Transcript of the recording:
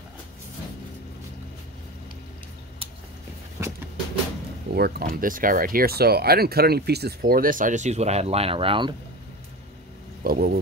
We'll work on this guy right here. So I didn't cut any pieces for this. I just used what I had lying around. But what we'll